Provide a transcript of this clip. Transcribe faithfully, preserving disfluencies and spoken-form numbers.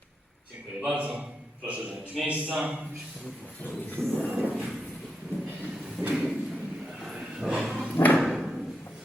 Dziękuję bardzo. Proszę zająć miejsca.